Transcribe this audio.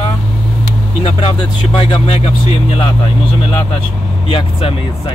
I naprawdę to się mega, mega przyjemnie lata i możemy latać jak chcemy, jest.